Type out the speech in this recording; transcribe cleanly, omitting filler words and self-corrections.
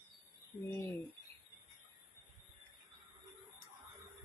นี่